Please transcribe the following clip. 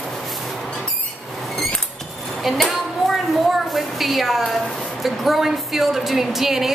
And now more and more with the growing field of doing DNA